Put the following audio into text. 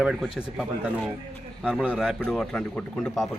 హైదరాబాద్కి వచ్చేసి పాపం తను నార్మల్గా ర్యాపిడో అట్లాంటివి కొట్టుకుంటూ పాపకు.